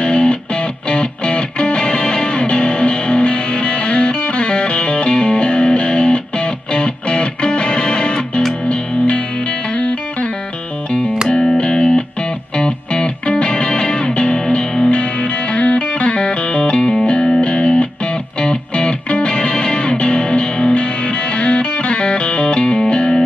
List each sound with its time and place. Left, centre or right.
0.0 s music: left
11.2 s music: centre